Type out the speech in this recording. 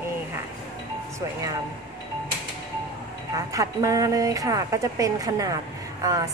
นี่ค่ะ สวยงาม ค่ะถัดมาเลยค่ะก็จะเป็นขนาด